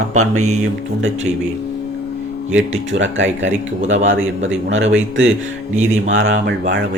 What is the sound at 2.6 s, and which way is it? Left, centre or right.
Speech, right.